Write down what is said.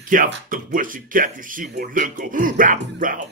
Careful, cause when she catch you, she will look go round and round.